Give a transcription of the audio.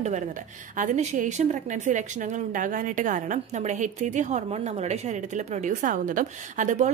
കണ്ടുവരുന്നത്. അതിനുശേഷം പ്രഗ്നൻസി ലക്ഷണങ്ങൾ ഉണ്ടാകാനായിട്ട് കാരണം നമ്മുടെ HCG hormone നമ്മളുടെ ശരീരത്തിൽ പ്രൊഡ്യൂസ് ആവുന്നതും അതുപോലെ